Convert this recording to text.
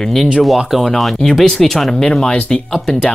Ninja walk going on. And you're basically trying to minimize the up and down